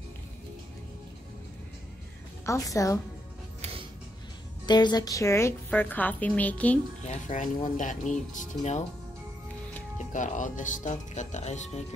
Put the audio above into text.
Also, there's a Keurig for coffee making. Yeah, for anyone that needs to know, they've got all this stuff. They got the ice maker.